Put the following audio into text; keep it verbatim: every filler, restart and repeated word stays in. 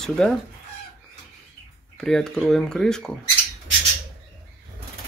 Сюда. Приоткроем крышку.